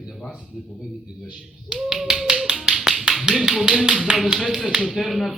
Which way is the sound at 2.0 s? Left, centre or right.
Centre.